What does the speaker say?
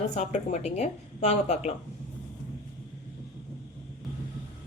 சாப்பிட்ருக்க மாட்டீங்க. வாங்க பார்க்கலாம்.